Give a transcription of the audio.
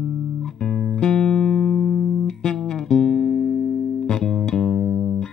(no speech)